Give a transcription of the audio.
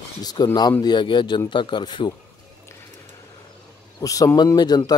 जिसको नाम दिया गया जनता कर्फ्यू, उस संबंध में जनता